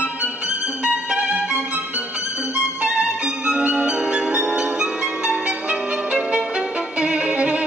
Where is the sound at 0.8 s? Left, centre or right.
Right.